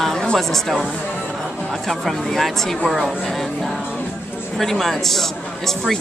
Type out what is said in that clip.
It wasn't stolen. I come from the IT world, and pretty much it's free.